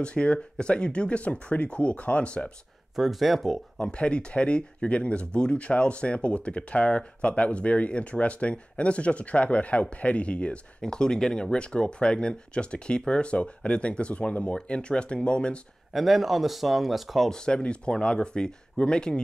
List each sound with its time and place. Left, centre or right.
0.0 s speech: left
3.0 s speech: centre
3.8 s speech: left
15.9 s speech: centre
17.3 s speech: centre